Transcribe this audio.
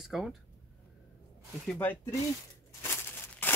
Discount. If you buy 3.